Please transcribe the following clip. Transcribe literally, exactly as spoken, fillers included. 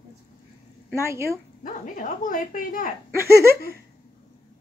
Not you. Not me. I will I pay that?